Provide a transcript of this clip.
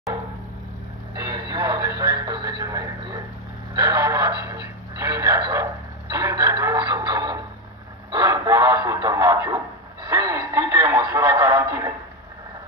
Din ziua de 16 noiembrie, de la ora 5 dimineața, timp de 2 săptămâni, în orașul Tălmaciu, se instituie măsura carantinei.